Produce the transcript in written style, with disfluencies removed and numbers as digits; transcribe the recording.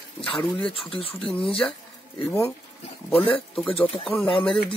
ঝাড়ু নিয়ে ছুটিয়ে ছুটিয়ে নিয়ে যায় এবং বলে তোকে যতক্ষণ না মেরে।